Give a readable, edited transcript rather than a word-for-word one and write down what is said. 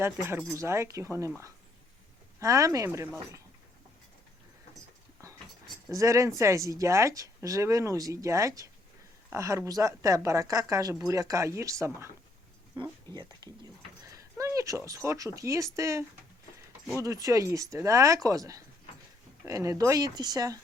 Взяти гарбуза, як його нема. А, мимри малі. Зеренце з'їдять, живину з'їдять, а гарбуза, те барака каже, буряка їж сама. Ну, є таке діло. Ну нічого, схочуть їсти, будуть все їсти, да, кози? Ви не доїтеся.